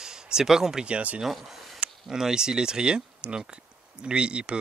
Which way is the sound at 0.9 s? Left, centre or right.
Right.